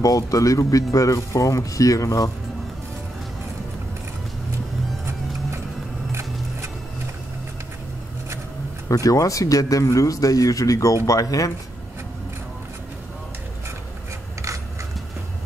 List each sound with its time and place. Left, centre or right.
0.0 s speech: left
8.8 s speech: left